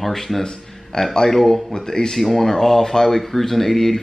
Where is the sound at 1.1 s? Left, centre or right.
Centre.